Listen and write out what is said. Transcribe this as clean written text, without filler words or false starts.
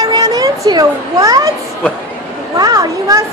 I ran into. What? Wow, you must